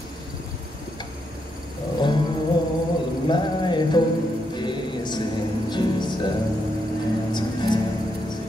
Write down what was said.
All my hope is in Jesus.